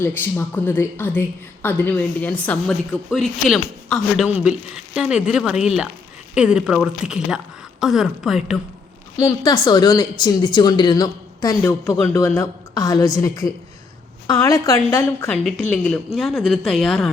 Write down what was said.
ലക്ഷ്യമാക്കുന്നത്. അതെ, അതിനുവേണ്ടി ഞാൻ സമ്മതിക്കും. ഒരിക്കലും അവരുടെ മുമ്പിൽ ഞാൻ എതിര് പറയില്ല, എതിര് പ്രവർത്തിക്കില്ല, അതുറപ്പായിട്ടും. മുംതാസ് ഓരോന്ന് ചിന്തിച്ചു കൊണ്ടിരുന്നു. തന്റെ ഉപ്പ കൊണ്ടുവന്ന ആലോചനക്ക്. ആളെ കണ്ടാലും കണ്ടിട്ടില്ലെങ്കിലും ഞാനതിന് തയ്യാറാണ്.